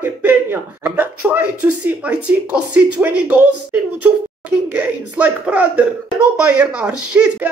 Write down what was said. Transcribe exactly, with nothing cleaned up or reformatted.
Peña. I'm not trying to see my team concede twenty goals in two fucking games. Like, brother, I know Bayern are shit.